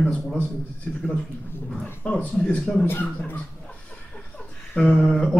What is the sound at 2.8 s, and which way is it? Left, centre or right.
Speech, left.